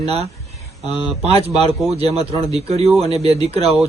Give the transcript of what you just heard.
ના 5 બાળકો, જેમાં 3 દીકરીઓ અને 2 દીકરાઓ.